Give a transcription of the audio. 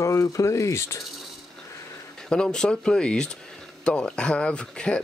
So pleased. And I'm so pleased that I have kept